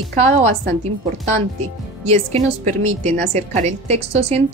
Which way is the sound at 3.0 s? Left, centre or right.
Centre.